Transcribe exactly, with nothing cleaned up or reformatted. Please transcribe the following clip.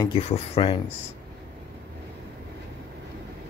Thank you for friends.